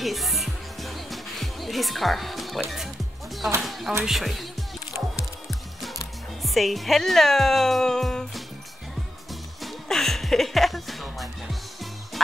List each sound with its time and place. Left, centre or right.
0.0 s music: centre
3.6 s speech: centre
5.5 s music: centre
6.4 s speech: centre
9.3 s music: centre